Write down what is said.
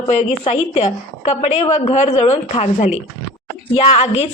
उपयोगी साहित्य, कपडे व घर जळून खाक झाले. या आगीत.